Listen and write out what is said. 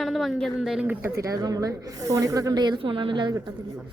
കാണുന്ന ഭംഗി അതെന്തായാലും കിട്ടത്തില്ല. അത് നമ്മൾ ഫോണിൽ കൂടെ കണ്ട ഏത് ഫോണാണെങ്കിലും അത് കിട്ടത്തില്ല.